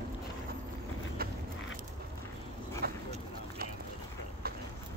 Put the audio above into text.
Working on me, I'm a little bit.